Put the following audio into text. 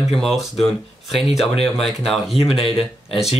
Duimpje omhoog te doen. Vergeet niet te abonneren op mijn kanaal hier beneden. En zie